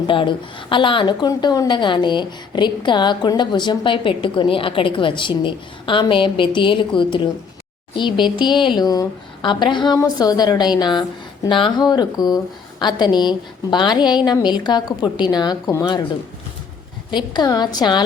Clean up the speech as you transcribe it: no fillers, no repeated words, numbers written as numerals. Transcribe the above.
ఉంటాడు. అలా అనుకుంటూ ఉండగానే రిబ్కా కుండ భుజంపై పెట్టుకుని అక్కడికి వచ్చింది. ఆమె బెతూయేలు కూతురు. ఈ బెతూయేలు అబ్రహాము సోదరుడైన నాహోరుకు అతని భార్య అయిన మిల్కాకు పుట్టిన కుమారుడు. రిబ్కా చాలా